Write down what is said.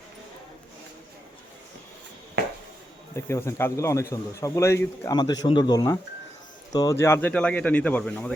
দেখতে পাচ্ছেন কাজগুলো অনেক সুন্দর, সবগুলোই আমাদের সুন্দর দোলনা। তো যে আর যেটা লাগে এটা নিতে পারবেন আমাদের।